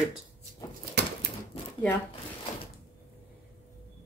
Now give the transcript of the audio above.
Yeah.